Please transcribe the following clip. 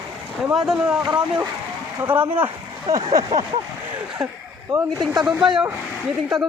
Ay mga idol, nakakarami oh. Nakakarami na. Oh, ngiting tagumpay oh. Ngiting tagumpay.